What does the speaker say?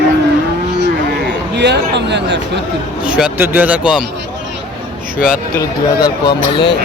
2000 কম দেন, 70। 70, 2000 কম। 70, 2000 কম হলে।